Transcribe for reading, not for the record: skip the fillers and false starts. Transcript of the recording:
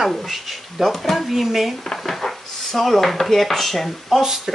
Całość doprawimy solą, pieprzem, ostro.